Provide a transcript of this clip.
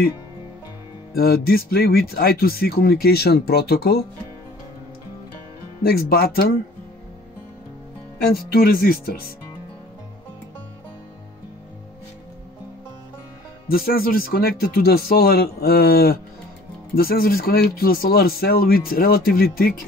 Display with I2C communication protocol. Next button and two resistors. The sensor is connected to the solar cell with relatively thick